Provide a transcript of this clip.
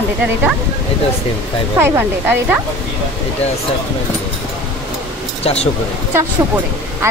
আর এটা? এটা সেম 500। আর এটা? এটা আছে আপনার 400 করে। 400 করে। আর